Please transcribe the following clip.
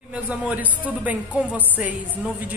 Meus amores, tudo bem com vocês? No vídeo